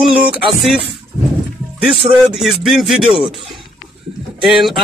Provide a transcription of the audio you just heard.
Look as if this road is being videoed in.